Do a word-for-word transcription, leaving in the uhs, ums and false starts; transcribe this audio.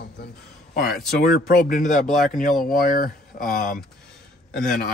All right, so we were probed into that black and yellow wire, um, and then I